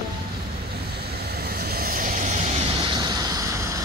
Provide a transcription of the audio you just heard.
(no speech)